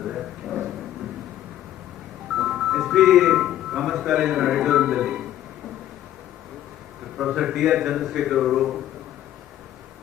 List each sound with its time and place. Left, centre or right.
0.0 s a sound: centre
2.3 s music: centre
4.2 s a man's voice: centre
7.2 s a man's voice: centre